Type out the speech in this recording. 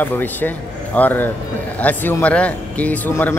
भविष्य और ऐसी उम्र है कि इस उम्र में।